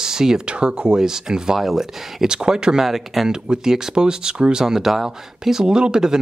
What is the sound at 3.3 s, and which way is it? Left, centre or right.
Speech, centre.